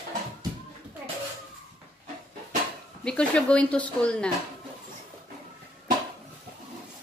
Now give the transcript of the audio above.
Because you're going to school na.